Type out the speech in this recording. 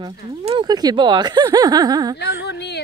คือคิดบ่ออก แล้วรุ่นนี้